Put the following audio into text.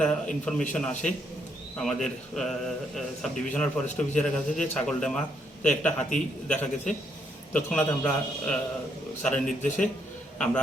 Information আসে আমাদের sub divisional forest অফিসারের কাছে যে ছাগলডামাতে একটা হাতি দেখা গেছে। তৎক্ষণাৎ আমরা স্যারের নির্দেশে আমরা।